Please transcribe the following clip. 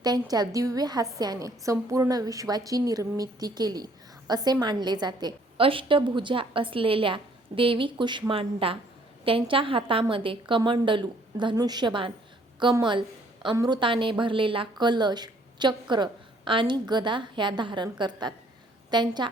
त्यांच्या दिव्य हास्याने संपूर्ण विश्वाची निर्मिती केली असे मानले जाते. अष्टभुजा असलेल्या देवी कुष्मांडा त्यांच्या हातामध्ये कमंडलू, धनुष्यबाण, कमल, अमृताने भरलेला कलश, चक्र आणि गदा ह्या धारण करतात. त्यांच्या.